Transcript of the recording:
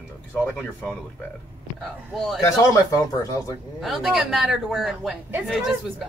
You saw it like on your phone, it looked bad. Oh, well, I saw it on my phone first, and I was like, I don't think it mattered where it went. It just was bad.